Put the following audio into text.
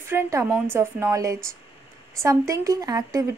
Different amounts of knowledge. Some thinking activities.